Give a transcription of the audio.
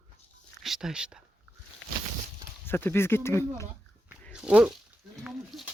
İşte işte. Zaten biz gittik. O.